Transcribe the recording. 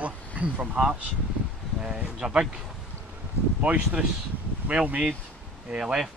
From Hearts. It was a big, boisterous, well-made left.